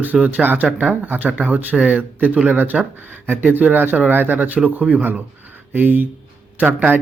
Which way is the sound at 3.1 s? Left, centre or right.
Right.